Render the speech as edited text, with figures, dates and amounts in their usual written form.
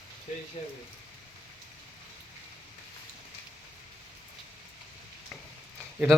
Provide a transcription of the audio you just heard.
সেই হিসাবে। এটা।